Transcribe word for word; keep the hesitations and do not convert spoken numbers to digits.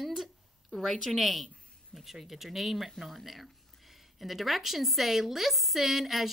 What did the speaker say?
Write your name. Make sure you get your name written on there. And the directions say, listen as